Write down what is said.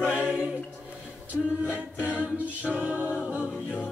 To let them show your